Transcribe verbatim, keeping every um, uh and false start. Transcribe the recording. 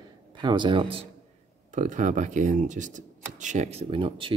Power's out, put the power back in just to check that we're not cheating.